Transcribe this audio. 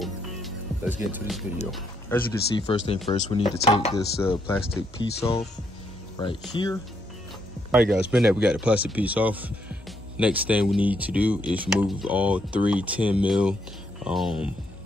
Let's get into this video. As you can see, first thing first, we need to take this plastic piece off right here. All right guys, been that we got the plastic piece off. Next thing we need to do is remove all three 10 mil.